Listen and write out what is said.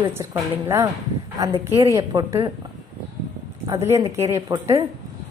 வச்சுருக்கோம் இல்லைங்களா, அந்த கீரையை போட்டு அதுலேயே அந்த கீரையை போட்டு.